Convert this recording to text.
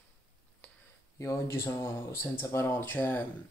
Io oggi sono senza parole, cioè.